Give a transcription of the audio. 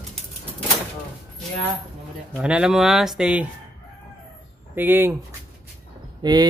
Oh, yeah. Ano lang mo ha, stay. Tiging.